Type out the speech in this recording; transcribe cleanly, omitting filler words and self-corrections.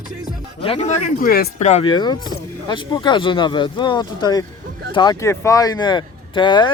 Jak na rynku jest prawie, no aż pokażę nawet. No tutaj takie fajne te.